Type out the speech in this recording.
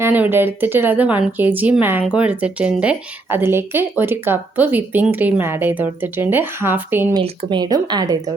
ഞാനിവിടെ എടുത്തിട്ടുള്ളത് 1 kg mango എടുത്തിട്ടുണ്ട്. അതിലേക്ക് ഒരു cup whipping cream add ചെയ്ത് കൊടുത്തിട്ടുണ്ട്. Half tin milk മെയ്ഡും add ചെയ്ത്.